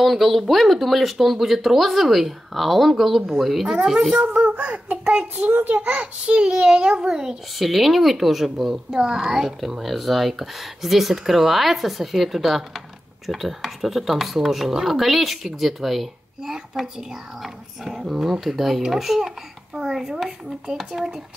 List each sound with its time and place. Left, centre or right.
0.0 s speech: centre
4.5 s a child's voice: right
5.5 s a child's voice: right
6.2 s a child's voice: right
7.5 s speech: centre
8.9 s a child's voice: centre
9.2 s speech: centre